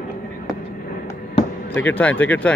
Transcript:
Take your time, take your time.